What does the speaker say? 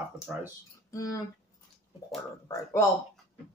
Half the price. A quarter of the price. Well,